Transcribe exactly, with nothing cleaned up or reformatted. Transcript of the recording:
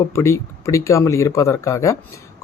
பிடி பிடிக்காமல் இருப்பதற்காக.